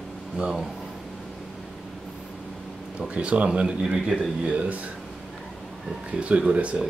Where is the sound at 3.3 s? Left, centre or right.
Right.